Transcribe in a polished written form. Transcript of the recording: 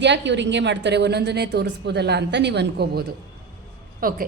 ಯಾಕೆ ಇವ್ರು ಹಿಂಗೆ ಮಾಡ್ತಾರೆ, ಒಂದೊಂದನ್ನೇ ತೋರಿಸ್ಬೋದಲ್ಲ ಅಂತ ನೀವು ಅನ್ಕೋಬೋದು. ಓಕೆ.